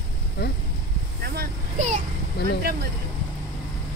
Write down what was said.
ఆ? మను.